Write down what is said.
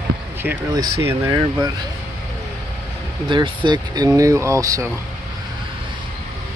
Can't really see in there, but they're thick and new also.